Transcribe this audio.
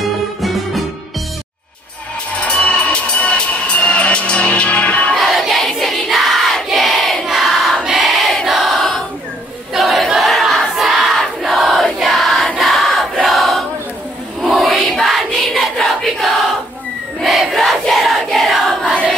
Καλοκαίρι ξεκινά και να με δω. Το πεφόραμα ψάχνω για να βρω. Μου είπαν είναι τροπικό, με βροχερό καιρό.